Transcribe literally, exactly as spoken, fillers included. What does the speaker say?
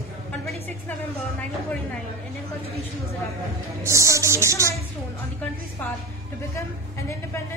On twenty-sixth November nineteen forty-nine, Indian Constitution was adopted. This was a major milestone on the country's path to become an independent.